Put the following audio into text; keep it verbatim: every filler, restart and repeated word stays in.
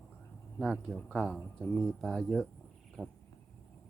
หน้าเกี่ยวข้าวจะมีปลาเยอะครับ